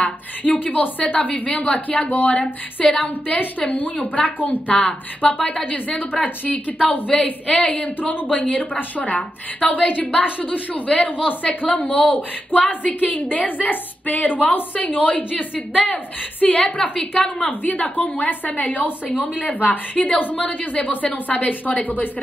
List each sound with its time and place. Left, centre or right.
0.4 s a woman's voice: left
2.3 s a woman's voice: left
3.3 s a woman's voice: left
16.5 s a woman's voice: left
17.5 s a woman's voice: left